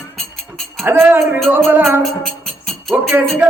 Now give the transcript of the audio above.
అదే అడవి లోపల ఒకేసి.